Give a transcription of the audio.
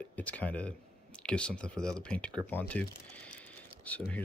It's kind of gives something for the other paint to grip onto. So here's